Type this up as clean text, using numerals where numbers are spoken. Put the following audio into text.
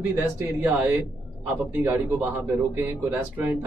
भी rest area आए आप अपनी गाड़ी को वहां पे रोकें, कोई रेस्टोरेंट।